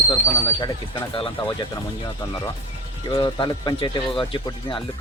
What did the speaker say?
Sir ಬಂದು ನನ್ನ ಶಾಲೆ ಕಿತ್ತನಕ್ಕಾಗಲ್ಲ ಅಂತ ಅವಾಜ್ ಮಂಜುನಾಥ್ ಅನ್ನೋರು. ಇವಾಗ ತಾಲೂಕು ಪಂಚಾಯತಿಗೆ ಹೋಗಿ ಅರ್ಜಿ ಕೊಟ್ಟಿದ್ದೀನಿ, ಅಲ್ಲಿ.